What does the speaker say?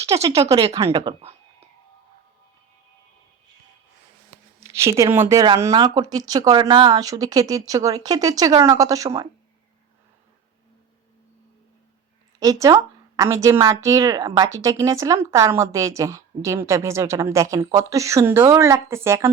ছোটো ছোটো করে খণ্ড করব। শীতের মধ্যে রান্না করতে ইচ্ছে করে না, শুধু খেতে ইচ্ছে করে, খেতে ইচ্ছে করে না কত সময়। এই তো আমি যে মাটির বাটিটা কিনেছিলাম তার মধ্যে এই যে ডিমটা ভেজে উঠলাম, দেখেন কত সুন্দর লাগতেছে। এখন।